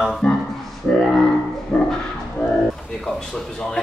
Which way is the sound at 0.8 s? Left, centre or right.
Left.